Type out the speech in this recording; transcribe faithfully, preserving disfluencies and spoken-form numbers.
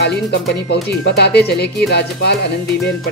कालीन कंपनी पहुंची। बताते चले कि राज्यपाल आनंदीबेन।